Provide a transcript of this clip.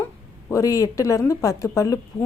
ஒரு 8லேருந்து 10 பல்.